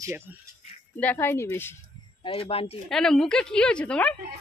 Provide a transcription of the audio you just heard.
এখন দেখায়নি বেশি। আর এই বান্টি, কেন মুখে কি হয়েছে তোমার?